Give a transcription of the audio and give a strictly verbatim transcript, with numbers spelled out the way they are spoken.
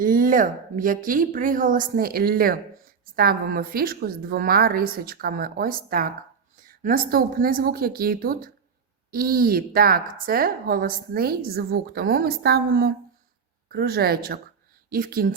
Л. М'який приголосний Л. Ставимо фішку з двома рисочками. Ось так. Наступний звук, який тут? І. Так, це голосний звук, тому ми ставимо кружечок. І в кінці.